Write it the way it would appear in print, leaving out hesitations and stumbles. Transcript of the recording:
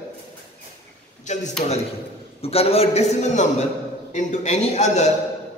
जल्दी से थोड़ा लिखिए। To convert decimal number into any other।